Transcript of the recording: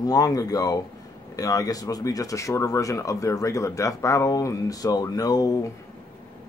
Long ago. I guess it's supposed to be just a shorter version of their regular death battle, and so no.